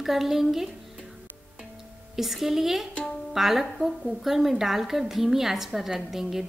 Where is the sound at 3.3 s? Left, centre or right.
Centre.